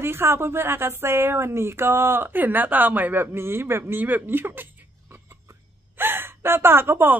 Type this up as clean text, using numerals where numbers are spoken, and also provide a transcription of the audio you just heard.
สดีค่ะเพื่อนๆอากาเซ่วันนี้ก็เห็นหน้าตาใหม่แบบนี้แบบนี้แบบนี้แบบนี้ หน้าตาก็บอก